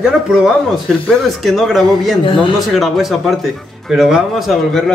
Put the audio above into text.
Ya lo probamos, el pedo es que no grabó bien, no se grabó esa parte. Pero vamos a volverlo